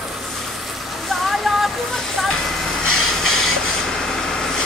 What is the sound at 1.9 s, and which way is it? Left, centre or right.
Fire, centre.